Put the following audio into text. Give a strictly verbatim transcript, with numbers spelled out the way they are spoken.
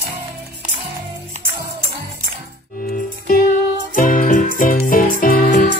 (no speech)